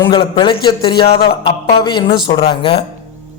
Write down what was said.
உங்களை பிழைக்க தெரியாத அப்பாவின்னு சொல்கிறாங்க.